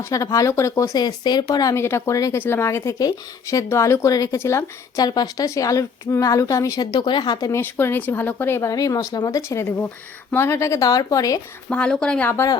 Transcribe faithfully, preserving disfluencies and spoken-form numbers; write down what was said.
মশলাটা ভালো করে কষে এসছে। এরপর আমি যেটা করে রেখেছিলাম আগে থেকেই সেদ্ধ আলু করে রেখেছিলাম চার পাঁচটা, সেই আলু আলুটা আমি সেদ্ধ করে হাতে মেশ করে নিয়েছি ভালো করে। এবার আমি এই মশলার মধ্যে ছেড়ে দেবো। মশলাটাকে দেওয়ার পরে ভালো করে আমি আবার।